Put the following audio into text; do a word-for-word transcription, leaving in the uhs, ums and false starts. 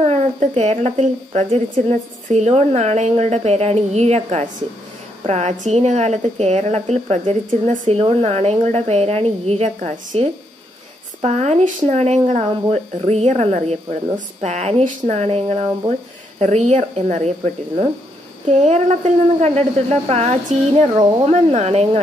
കാലത്ത് കേരളത്തിൽ പ്രചരിച്ചിരുന്ന സിലോൺ നാണയങ്ങളുടെ പേരാണ് ഈഴക്കാശ്. പ്രാചീന കാലത്ത് കേരളത്തിൽ പ്രചരിച്ചിരുന്ന സിലോൺ നാണയങ്ങളുടെ പേരാണ് ഈഴക്കാശ്. സ്പാനിഷ് നാണയങ്ങളാവുമ്പോൾ റിയർ എന്നറിയപ്പെടുന്നു. Spanish നാണയങ്ങളാവുമ്പോൾ rear എന്നറിയപ്പെട്ടിരുന്നു. കേരളത്തിൽ നിന്നും കണ്ടെടുത്തിട്ടുള്ള പ്രാചീന റോമൻ നാണയങ്ങൾ.